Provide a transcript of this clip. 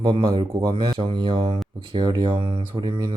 번만 읊고 가면 정이 형, 뭐 계열이 형, 소리민.